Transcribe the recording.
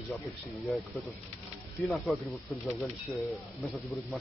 Να παίξει η ΑΕΚ φέτος. Τι είναι αυτό ακριβώς που θέλεις να βγάλεις μέσα από την προετοιμασία;